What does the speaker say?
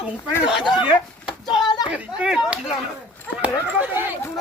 توں بھین چودیے، تیری بھین دی لن۔